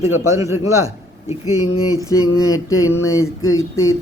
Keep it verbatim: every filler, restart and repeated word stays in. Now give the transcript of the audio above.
பதினெட்டு இருக்குங்களா? இக்கு, இங்கு, இச்சு, இங்கு, எட்டு, இன்னு, இக்கு, இத்து.